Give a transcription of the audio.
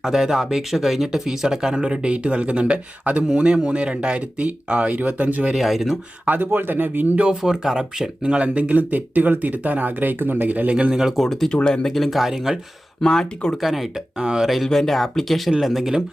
അതായത് അപേക്ഷ കഴിഞ്ഞിട്ട് ഫീസ് അടക്കാനുള്ള ഒരു ഡേറ്റ് നൽകുന്നുണ്ട്. അത് 3/3/2025 വരെ ആയിരുന്നു. അതുപോലെ തന്നെ window four correction, നിങ്ങൾ എന്തെങ്കിലും തെറ്റുകൾ തിരുത്താൻ ആഗ്രഹിക്കുന്നുണ്ടെങ്കിൽ അല്ലെങ്കിൽ നിങ്ങൾ കൊടുത്തിട്ടുള്ള എന്തെങ്കിലും കാര്യങ്ങൾ മാറ്റിക്കൊടുക്കാനായിട്ട് റെയിൽവേന്റെ ആപ്ലിക്കേഷനിൽ എന്തെങ്കിലും